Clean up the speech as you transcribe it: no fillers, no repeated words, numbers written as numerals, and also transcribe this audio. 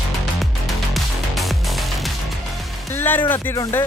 എല്ലാവരും ഇവിടെ എത്തിയിട്ടുണ്ട്.